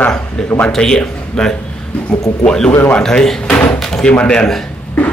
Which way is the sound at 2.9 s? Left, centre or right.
Centre.